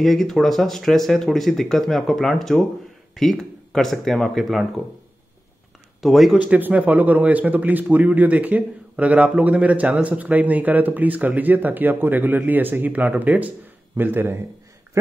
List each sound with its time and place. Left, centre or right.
0.0 s speech: centre
5.9 s speech: centre
6.3 s a man's voice: right